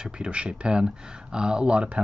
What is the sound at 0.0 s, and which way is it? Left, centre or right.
Speech, right.